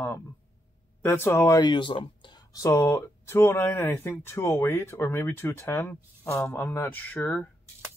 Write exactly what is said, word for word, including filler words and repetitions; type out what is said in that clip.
Um, that's how I use them. So two oh nine and I think two oh eight or maybe two ten. Um, I'm not sure.